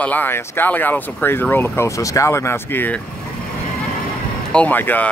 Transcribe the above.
Lying. Skylar got on some crazy roller coaster. Skylar not scared. Oh my God.